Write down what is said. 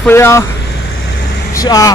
For y'all.